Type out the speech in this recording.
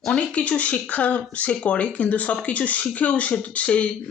অনেক কিছু শিক্ষা সে করে, কিন্তু সব কিছু শিখেও সে সেই।